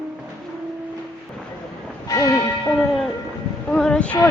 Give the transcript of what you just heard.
오늘은 10월.